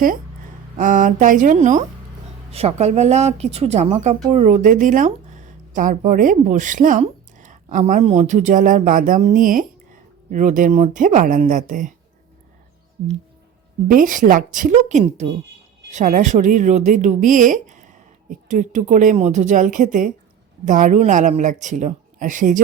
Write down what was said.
তাই জন্য সকালবেলা কিছু জামা কাপড় রোদে দিলাম, তারপরে বসলাম আমার মধুজল আর বাদাম নিয়ে রোদের মধ্যে বারান্দাতে। বেশ লাগছিল কিন্তু সারা শরীর রোদে ডুবিয়ে একটু একটু করে মধুজল খেতে দারুণ আরাম লাগছিল। আর সেই।